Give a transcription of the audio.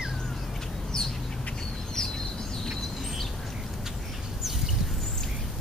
(no speech)